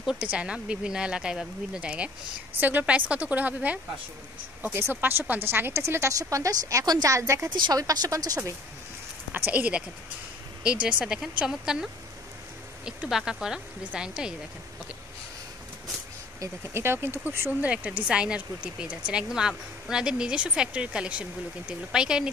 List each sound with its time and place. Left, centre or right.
0.2 s a woman's voice: centre
4.7 s a woman's voice: right
6.1 s a woman's voice: right
7.2 s a woman's voice: right
7.4 s speech: right
9.3 s speech: right
16.7 s a woman's voice: right
17.5 s speech: right